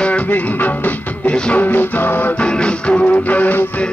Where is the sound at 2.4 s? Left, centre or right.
Left.